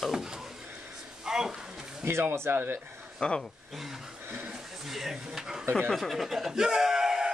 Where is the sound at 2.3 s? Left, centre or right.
Right.